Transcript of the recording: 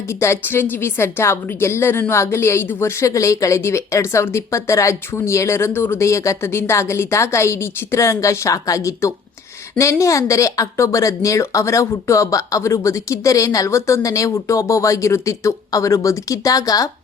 ಆಗಿದ್ದ ಚಿರಂಜೀವಿ ಸರ್ಜಾ ಅವರು ಎಲ್ಲರನ್ನೂ ಅಗಲಿ 5 ವರ್ಷಗಳೇ ಕಳೆದಿವೆ. 2020ರ ಜೂನ್ 7ರಂದು ಹೃದಯಾಘಾತದಿಂದ ಅಗಲಿದಾಗ ಇಡೀ ಚಿತ್ರರಂಗ ಶಾಕ್ ಆಗಿತ್ತು. ನಿನ್ನೆ ಅಂದರೆ ಅಕ್ಟೋಬರ್ 17 ಅವರ ಹುಟ್ಟುಹಬ್ಬ. ಅವರು ಬದುಕಿದ್ದರೆ 41ನೇ ಹುಟ್ಟುಹಬ್ಬವಾಗಿರುತ್ತಿತ್ತು. ಅವರು ಬದುಕಿದ್ದಾಗ.